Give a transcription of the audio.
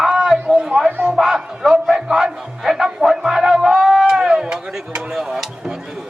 กุ้งหอยปูปลาลงไปก่อนเห็นน้ำฝนมาแล้วเว้ย หัวก็ได้กูเลยหัวตื้อ